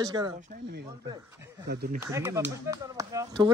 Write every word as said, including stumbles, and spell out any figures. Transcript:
در دورنی خود.